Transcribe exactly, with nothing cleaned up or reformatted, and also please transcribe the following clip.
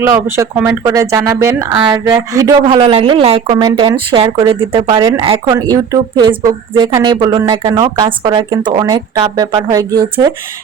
অবশ্যই কমেন্ট করে জানাবেন। আর ভিডিও ভালো লাগলে like, comment and share করে দিতে পারেন। এখন ইউটিউব, ফেসবুক যেখানেই বলুন না কেন, কাজ করা কিন্তু অনেক টাফ ব্যাপার হয়ে গিয়েছে।